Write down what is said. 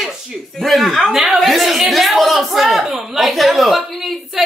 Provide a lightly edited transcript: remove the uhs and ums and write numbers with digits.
You. Brittany, now this is what I'm saying. Like, okay, look. Fuck you need to take.